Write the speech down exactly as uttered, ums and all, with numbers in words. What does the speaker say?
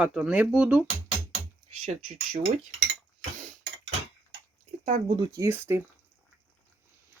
Не буду. Ще чуть-чуть. І так будуть їсти.